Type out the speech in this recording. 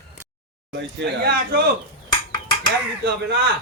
ভাইয়া আসো, তেল দিতে হবে না।